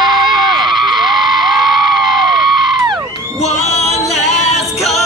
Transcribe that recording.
One last call.